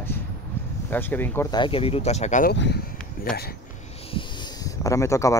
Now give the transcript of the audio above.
Fijaos que bien corta, ¿eh? Qué viruta ha sacado. Mirad. Ahora me toca.